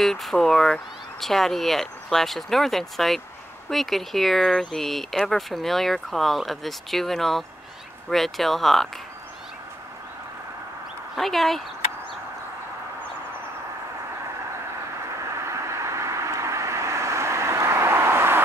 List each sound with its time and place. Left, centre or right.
0.0 s speech: centre
11.1 s speech: centre
15.1 s vehicle: right